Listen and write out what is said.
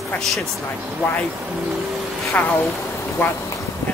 Questions like why, who, how, what,